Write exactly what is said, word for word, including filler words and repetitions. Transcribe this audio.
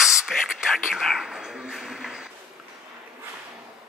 Spectacular.